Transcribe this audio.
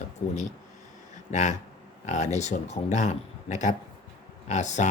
สักครู่นี้ นะ ในส่วนของด้ามนะครับ